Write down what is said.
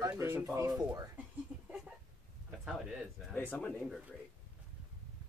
Unnamed V4. That's how it is, man. Hey, someone named her great.